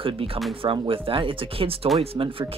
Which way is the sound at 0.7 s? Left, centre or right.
Right.